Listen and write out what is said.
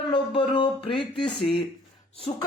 ಒಬ್ಬರನ್ನೊಬ್ಬರು ಪ್ರೀತಿಸಿ ಸುಖ.